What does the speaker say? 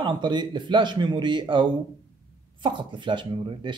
عن طريق ال flash memory أو فقط ال flash memory. ليش؟